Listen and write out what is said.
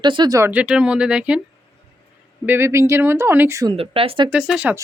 এটা হচ্ছে জর্জেটের মধ্যে দেখেন, বেবি পিঙ্কের মধ্যে অনেক সুন্দর। প্রাইস থাকতেছে 700।